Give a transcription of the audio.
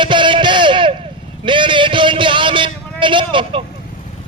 చెప్పారంటే, నేను ఎటువంటి హామీ ఇవ్వలేను.